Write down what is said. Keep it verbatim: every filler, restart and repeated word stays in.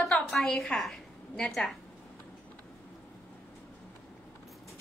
ต่อไปค่ะเนี่ยจ้ะ